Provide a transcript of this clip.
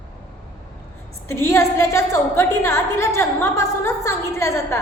स्त्री असल्याच्या चौकटीना तिला जन्मापासूनच सांगितल्या जातात.